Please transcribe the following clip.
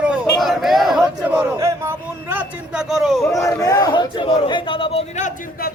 তোমার মেয়ে হচ্ছে বড়। এই মা বোনরা চিন্তা করো, তোমার মেয়ে হচ্ছে বড়। এই দাদা বৌদিরা চিন্তা।